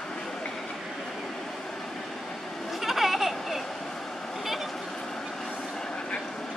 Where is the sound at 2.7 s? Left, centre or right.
Centre.